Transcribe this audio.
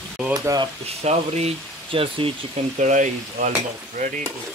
So the Peshawari Charsi chicken kadai is almost ready to